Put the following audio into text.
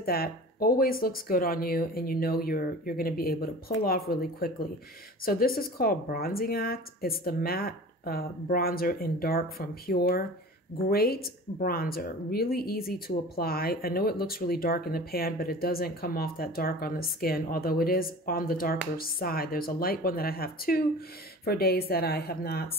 That always looks good on you and you know you're going to be able to pull off really quickly. So this is called Bronzing Act. It's the matte bronzer in dark from PÜR. Great bronzer, really easy to apply. I know it looks really dark in the pan, but it doesn't come off that dark on the skin, although it is on the darker side. There's a light one that I have too for days that I have not